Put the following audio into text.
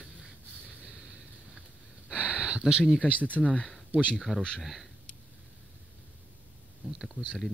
Отношение качество-цена очень хорошее. Вот такой вот солидный.